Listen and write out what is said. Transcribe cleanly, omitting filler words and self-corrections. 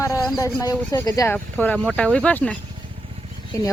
મારા અંદાજમાં એવું છે કે જ્યાં થોડા મોટા ઊભા છે ને એની.